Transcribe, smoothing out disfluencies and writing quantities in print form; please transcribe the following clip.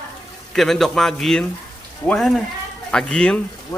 Kevin, dog man again. When? Again?